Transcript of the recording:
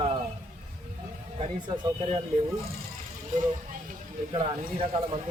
కనీస సౌకర్యాలు లేవు. ఇందులో ఇక్కడ అన్ని రకాల మందులు.